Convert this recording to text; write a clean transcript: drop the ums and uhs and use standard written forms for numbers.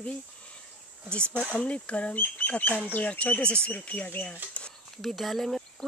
भी, जिस पर अमलीकरण का काम 2014 से शुरू किया गया। विद्यालय में।